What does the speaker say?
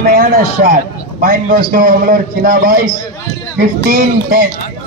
அருமையான shot. Point goes to Omalur Chinna Boys 15-10.